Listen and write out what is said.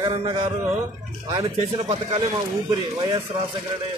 జగనన్న గారు ఆయన చేసిన పథకాలే మా ఊపిరి. వైఎస్ రాజశేఖర రెడ్డి.